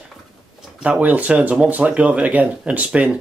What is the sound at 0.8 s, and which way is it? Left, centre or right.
Speech, right.